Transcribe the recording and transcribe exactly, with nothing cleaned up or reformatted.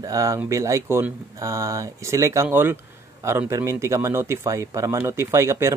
Ang bell icon, uh, i-select ang all aron perminti ka ma-notify, para ma-notify ka.